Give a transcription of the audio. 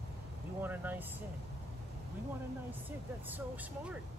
We want a nice sit. We want a nice sit. That's so smart.